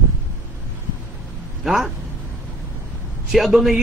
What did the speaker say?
Ha? Si Adonai.